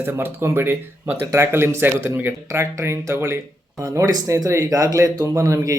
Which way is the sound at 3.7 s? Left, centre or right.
Right.